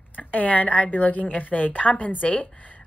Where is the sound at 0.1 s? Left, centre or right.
Left.